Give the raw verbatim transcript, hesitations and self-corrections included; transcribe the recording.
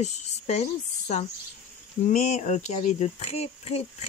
Suspense, mais euh, qui avait de très très très.